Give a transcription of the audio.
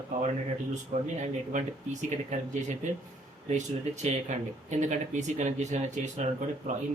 Power ఉండేటట్టు చూసుకోండి. And ఎటువంటి పీసీకి అయితే కనెక్ట్ చేసి అయితే రీస్టోర్ అయితే చేయకండి. ఎందుకంటే పీసీ కనెక్ట్ చేసి చేస్తున్నారు అనుకోండి, ఇన్